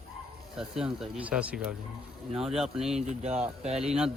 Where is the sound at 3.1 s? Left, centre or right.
Right.